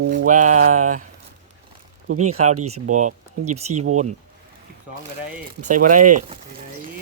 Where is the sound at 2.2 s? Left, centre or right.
Right.